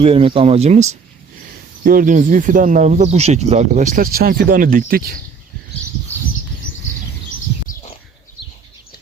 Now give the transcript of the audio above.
Vermek amacımız. Gördüğünüz gibi fidanlarımız da bu şekilde arkadaşlar. Çam fidanı diktik.